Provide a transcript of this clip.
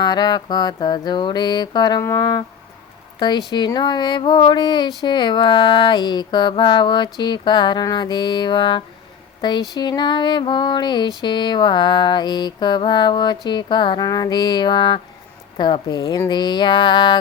राखत जोडे कर्म. तैशी नव्हे भोळी सेवा एक भावची कारण देवा. तैशी नव्हे भोळी सेवा एक भावची कारण देवा. तपेंद्रिया.